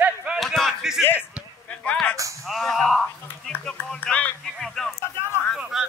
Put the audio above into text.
Well done. This is it. Keep the ball down. Keep it down.